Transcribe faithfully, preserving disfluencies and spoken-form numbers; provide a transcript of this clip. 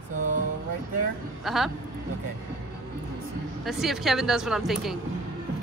So right there? Uh-huh. Okay. Let's see if Kevin does what I'm thinking.